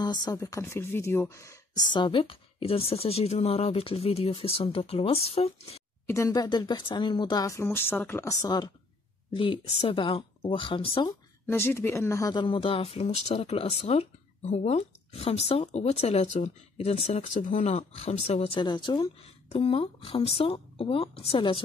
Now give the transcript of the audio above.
سابقا في الفيديو السابق. إذا ستجدون رابط الفيديو في صندوق الوصف. إذا بعد البحث عن المضاعف المشترك الأصغر ل7 و5 نجد بأن هذا المضاعف المشترك الأصغر هو 35. إذا سنكتب هنا 35 ثم 35.